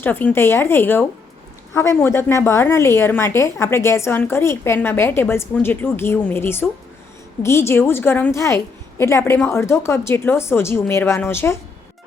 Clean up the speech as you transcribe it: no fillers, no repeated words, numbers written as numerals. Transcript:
Stuffing તૈયાર થઈ ગયું. હવે મોદકના બહારના લેયર માટે આપણે ગેસ ઓન કરી એક પેનમાં 2 ટેબલ સ્પૂન જેટલું ઘી ઉમેરીશું. ઘી જેવું જ ગરમ થાય એટલે આપણે એમાં અડધો કપ જેટલો સોજી ઉમેરવાનો છે.